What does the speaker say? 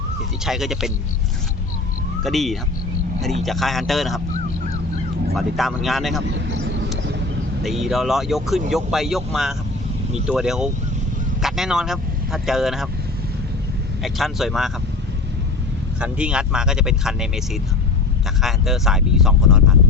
ที่ใช้ก็จะเป็น กระดี่นะครับกระดี่จากค่ายฮันเตอร์นะครับ ฝากติดตามผลงานด้วยครับ ตีเลาะยกขึ้นยกไปยกมาครับ มีตัวเดียว กัดแน่นอนครับ ถ้าเจอนะครับ action สวยมากครับ คันที่งัดมาก็จะเป็นคันเนเมซิสครับจากค่ายฮันเตอร์สาย B2 คนนอนพัน